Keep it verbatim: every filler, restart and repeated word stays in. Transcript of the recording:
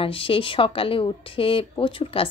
আর সেই সকালে উঠে প্রচুর কাজ।